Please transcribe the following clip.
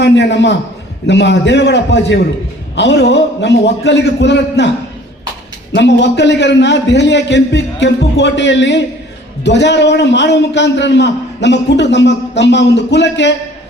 ನಮ್ಮ ನಮ್ಮ ದೇವೇಗೌಡ ಅಪ್ಪಾಜಿಯವರು, ಅವರು ನಮ್ಮ ಒಕ್ಕಲಿಗ ಕುಲರತ್ನ. ನಮ್ಮ ಒಕ್ಕಲಿಗರನ್ನ ದೆಹಲಿಯ ಕೆಂಪು ಕೋಟೆಯಲ್ಲಿ ಧ್ವಜಾರೋಹಣ ಮಾಡುವ ಮುಖಾಂತರ ನಮ್ಮ ಒಂದು ಕುಲಕ್ಕೆ.